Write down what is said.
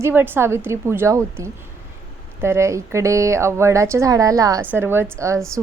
वटसावित्री पूजा होती. तर इकडे वडाच्या झाडाला सर्वच.